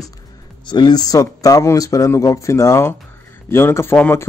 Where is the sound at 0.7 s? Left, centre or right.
Left.